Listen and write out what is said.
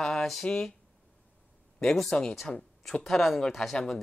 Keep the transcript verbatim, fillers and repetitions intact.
이 내구성이 참 좋다라는 걸 다시 한번.